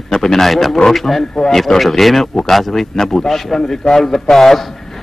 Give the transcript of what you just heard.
Напоминает о прошлом и в то же время указывает на будущее. Tashkent recalls the past.